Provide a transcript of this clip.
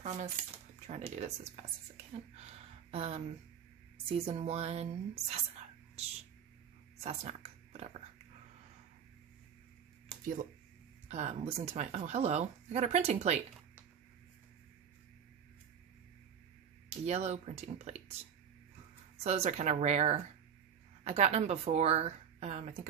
Promise. I'm trying to do this as fast as I can. Season 1, Sassenach, whatever. If you listen to my, oh, hello, I got a printing plate. A yellow printing plate. So those are kind of rare. I've gotten them before. I think